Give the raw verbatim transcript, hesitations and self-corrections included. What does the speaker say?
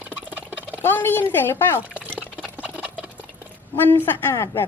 กล้องได้ยินเสียงหรือเปล่า มันสะอาดแบบ